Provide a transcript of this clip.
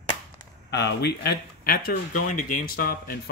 After going to GameStop and